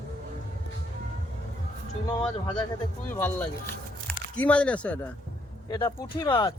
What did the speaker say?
চুনো মাছ ভাজা খেতে খুবই ভালো লাগে। কি মাছ নিয়ে এসছো এটা? এটা পুঁটি মাছ।